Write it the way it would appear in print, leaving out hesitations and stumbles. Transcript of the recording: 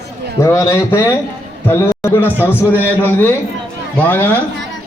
ఎవరైతే తల్లిదండ్రులు కూడా సరస్వతి అనేటువంటిది బాగా.